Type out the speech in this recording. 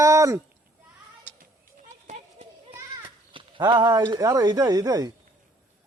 হ্যাঁ হ্যাঁ, আরে এইটাই এইটাই।